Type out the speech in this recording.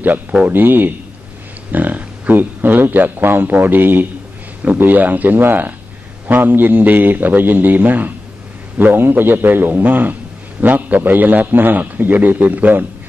จักพอดี คือรู้จักความพอดี ยกตัวอย่างเช่นว่าความยินดีก็ไปยินดีมาก หลงก็จะไปหลงมากรักก็ไปรักมากอย่าได้เป็นต้น